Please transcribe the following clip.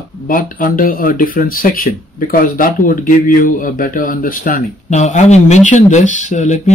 but under a different section, because that would give you a better understanding. Now, having mentioned this, let me